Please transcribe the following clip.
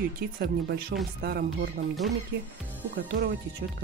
Ютится в небольшом старом горном домике, у которого течет.